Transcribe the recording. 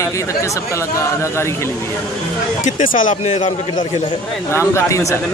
कई तक के सब कलाकार अदाकारी खेली हुई है। कितने साल आपने राम का किरदार खेला है? राम का 3 साल।